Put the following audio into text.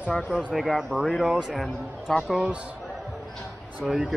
Tacos, they got burritos and tacos. So you can